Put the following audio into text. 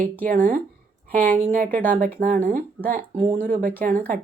ാണ്. ഹാങ്ങിങ് ആയിട്ട് ഇടാൻ പറ്റുന്നതാണ്. ഇത് 3 രൂപയ്ക്കാണ്.